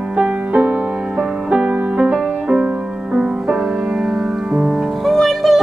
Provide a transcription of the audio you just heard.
When